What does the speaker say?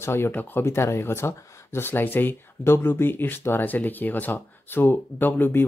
छ, एउटा कविता रहेको छ, जसलाई चाहिँ डब्लुबी इट्सद्वारा चाहिँ लेखिएको छ। So WB.